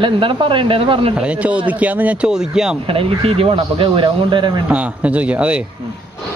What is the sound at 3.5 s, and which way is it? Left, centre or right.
Speech, right.